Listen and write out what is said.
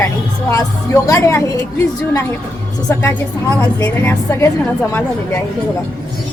आणि सो आज योगा डे आहे, 21 जून आहे. सो सकाळचे 6 वाजले आणि आज सगळेजण जमा झालेले आहेत. हे बघा.